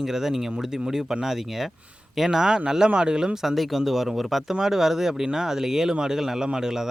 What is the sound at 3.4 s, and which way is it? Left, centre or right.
Speech, centre.